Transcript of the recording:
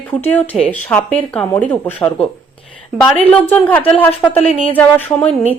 ফুটে ওঠে সাপের কামড়ের উপসর্গ। বাড়ির লোকজন ঘাটাল হাসপাতালে নিয়ে যাওয়ার সময়।